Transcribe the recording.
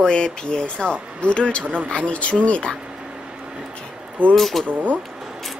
거에 비해서 물을 저는 많이 줍니다. 이렇게 골고루.